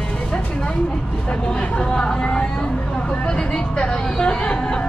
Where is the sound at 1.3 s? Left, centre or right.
Left.